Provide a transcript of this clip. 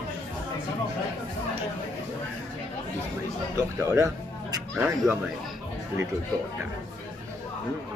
Das ist meine Tochter, oder? Ja, you are my little daughter.